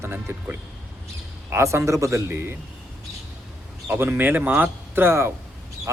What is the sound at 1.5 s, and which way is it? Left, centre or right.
A man's voice, right.